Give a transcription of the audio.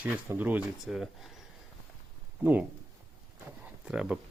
Чесно, друзі, це, ну, треба.